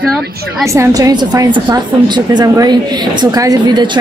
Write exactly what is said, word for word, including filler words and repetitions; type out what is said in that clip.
I'm trying to find the platform too because I'm going to Cardiff with the train.